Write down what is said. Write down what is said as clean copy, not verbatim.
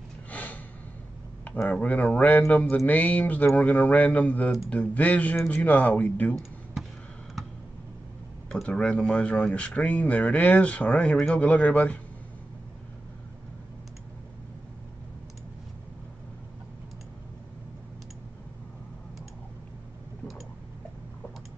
All right, we're going to random the names, then we're going to random the divisions. You know how we do. Put the randomizer on your screen. There it is. All right, here we go. Good luck, everybody.